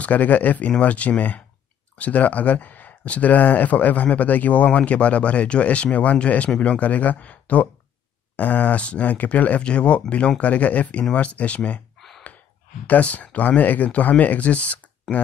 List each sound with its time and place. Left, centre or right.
0.0 s speech: left
12.8 s speech: left